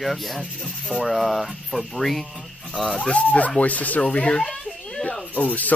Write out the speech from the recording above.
Yes. For Bree, this boy's sister over here. Oh, so.